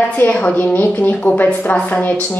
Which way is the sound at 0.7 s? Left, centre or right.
Left.